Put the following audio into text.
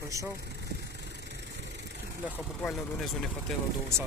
Пройшов. Тут, бляха, буквально донизу не хватило до.